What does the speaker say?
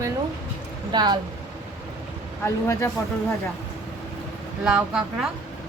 Menu ডাল, আলু ভাজা, পটল ভাজা, লাউ কাঁকড়া।